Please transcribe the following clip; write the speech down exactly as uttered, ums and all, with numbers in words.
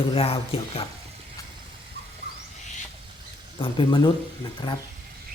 รื่องราวเกี่ยวกับ ตอนเป็นมนุษย์นะครับ